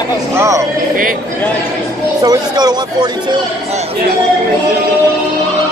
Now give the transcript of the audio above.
Oh. Okay. So we just go to 142? Yeah.